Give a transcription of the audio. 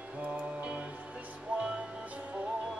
'Cause this one's for.